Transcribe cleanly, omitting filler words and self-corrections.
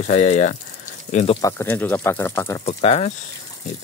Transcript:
Saya ya. Untuk pagarnya juga pagar-pagar bekas.